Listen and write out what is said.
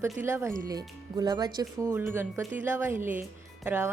गणपतीला वाहिले, गुलाबाचे फूल गणपतीला वाहिले. रावण.